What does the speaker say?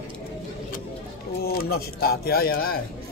Ô, nó chỉ tả thế à?